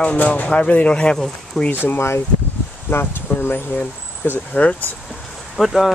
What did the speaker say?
I don't know. I really don't have a reason why not to burn my hand, because it hurts. But